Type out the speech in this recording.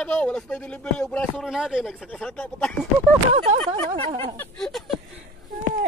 Ako, wala sa delivery og braso ron ha kay nagsaka-saka pa ta.